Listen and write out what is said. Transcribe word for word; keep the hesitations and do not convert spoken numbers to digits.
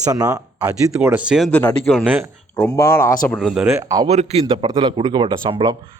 அண்ணா அஜித் கூட சேர்ந்து நடிக்கணும்னு ரொம்ப நாள் ஆசைப்பட்டு இருந்தார். அவருக்கு இந்த படத்தில் கொடுக்கப்பட்ட சம்பளம்.